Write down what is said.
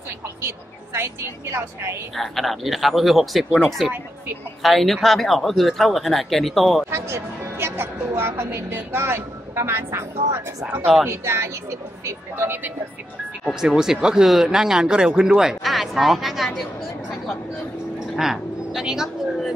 ส่วนของอิฐไซส์จริงที่เราใช้ ขนาดนี้นะครับก็คือ 60คูณ60 ใช่60 ใครนึกภาพไม่ออกก็คือเท่ากับขนาดแกรนิโต้ ถ้าเกิดเทียบกับตัวคอนเวนเดิมก็ประมาณ 3 ก้อน 3ก้อน ปกติจะ 20 60แต่ตัวนี้เป็น 60 60 60 60ก็คือหน้างานก็เร็วขึ้นด้วย ใช่ เนาะ หน้างานเร็วขึ้นสะดวกขึ้น ตัวนี้ก็คือ